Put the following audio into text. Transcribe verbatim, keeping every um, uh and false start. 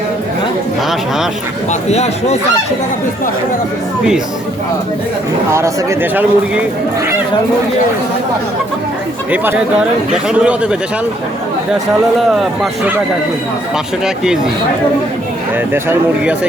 হাঁস হাঁস পাতিয়া চারশো টাকা পিস, পাঁচশো টাকা পিস। পিস। আর আছে কি দেশাল মুরগি? দেশাল মুরগি। এই পাশে ধরেন। দেশাল মুরগি কত করে দেশাল? দেশাল হলো পাঁচশো টাকা কেজি। পাঁচশো টাকা কেজি। এ, দেশাল মুরগি আছে।